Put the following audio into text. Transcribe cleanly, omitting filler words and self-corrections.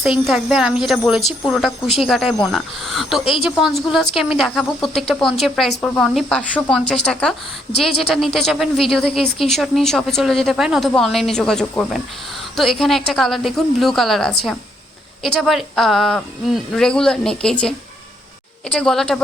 Same থাকবে। আর আমি যেটা বলেছি পুরোটা কুশি কাটায় বোনা। তো এই যে পঞ্চগুলো আজকে আমি দেখাবো, প্রত্যেকটা পঞ্চের প্রাইস পড়বে অনলি 550 টাকা। যে যেটা নিতে চাবেন ভিডিও থেকে স্ক্রিনশট নিয়ে শপে চলে যেতে পারেন অথবা অনলাইনে যোগাযোগ করবেন। তো এখানে একটা কালার দেখুন, ব্লু কালার আছে। এটা আবার রেগুলার নেক, এই যে এটা গলাটা।